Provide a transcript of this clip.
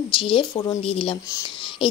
জিরে ফোড়ন দিয়ে দিলাম। এই।